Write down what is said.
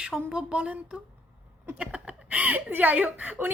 সম্ভব বলেন তো? যাই হোক, উনি।